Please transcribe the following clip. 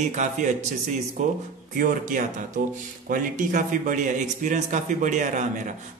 काफ़ी अच्छे से इसको क्योर किया था। तो क्वालिटी काफ़ी बढ़िया, एक्सपीरियंस काफ़ी बढ़िया रहा मेरा।